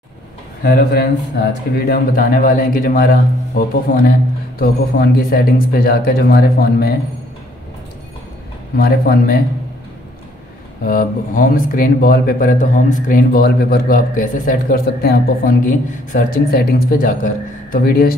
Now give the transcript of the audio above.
Hello friends, आज के video हम बताने वाले हैं कि जो हमारा ओप्पो फ़ोन है, तो ओप्पो फ़ोन की सेटिंग्स पे जाकर जो हमारे फ़ोन में home screen wallpaper है, तो home screen wallpaper को आप कैसे सेट कर सकते हैं ओप्पो फ़ोन की सर्चिंग सेटिंग्स पे जाकर। तो वीडियो।